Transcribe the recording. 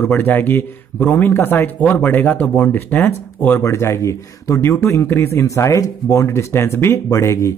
बढ़ जाएगी, ब्रोमीन का साइज और बढ़ेगा तो बॉन्ड डिस्टेंस और बढ़ जाएगी। तो due to increase in size bond distance भी बढ़ेगी।